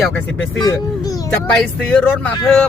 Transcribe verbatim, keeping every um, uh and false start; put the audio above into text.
ยวกันสิไปซื้อ จะไปซื้อรถมาเพิ่ม